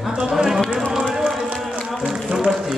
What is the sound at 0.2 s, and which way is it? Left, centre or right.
Run, centre.